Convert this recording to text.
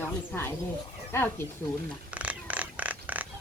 ออกเลขท้ายเด้970น่ะ